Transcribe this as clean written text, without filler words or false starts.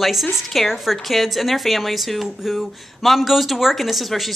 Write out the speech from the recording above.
Licensed care for kids and their families who mom goes to work and this is where she's